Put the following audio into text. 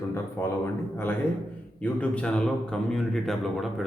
ఉంటారు, ఫాలో అవ్వండి. అలాగే యూట్యూబ్ ఛానల్లో కమ్యూనిటీ ట్యాబ్లో కూడా.